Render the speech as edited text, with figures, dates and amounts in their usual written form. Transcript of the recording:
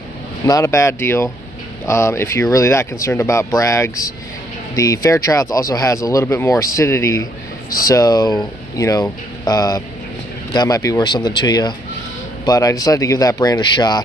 Not a bad deal if you're really that concerned about Bragg's. The Fairchilds also has a little bit more acidity, so, you know, that might be worth something to you. But I decided to give that brand a shot.